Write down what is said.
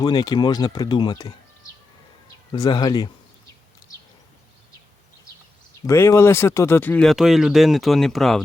Який можна придумати. Взагалі. Виявилося, то для тої людини то неправда.